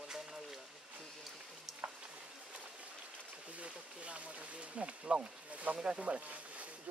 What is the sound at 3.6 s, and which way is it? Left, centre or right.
Speech, right.